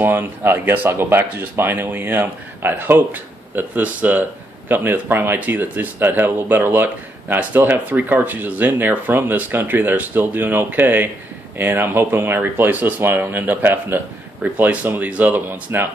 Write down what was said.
One, I guess I'll go back to just buying OEM. I'd hoped that this company with PrimeIT, that this, I'd have a little better luck. Now I still have 3 cartridges in there from this country that are still doing okay, and I'm hoping when I replace this one I don't end up having to replace some of these other ones. Now,